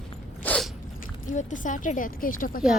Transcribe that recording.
ಇವತ್ತು ಸ್ಯಾಟರ್ಡೆ, ಅದಕ್ಕೆ ಇಷ್ಟಪಟ್ಟು.